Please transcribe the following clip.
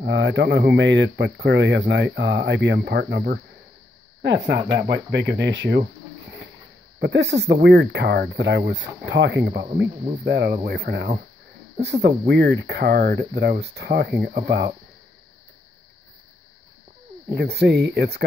I don't know who made it, but clearly has an IBM part number. That's not that big of an issue. But this is the weird card that I was talking about. Let me move that out of the way for now. This is the weird card that I was talking about. You can see it's